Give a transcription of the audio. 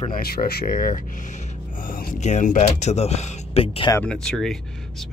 For nice fresh air. Again, back to the big cabinetry.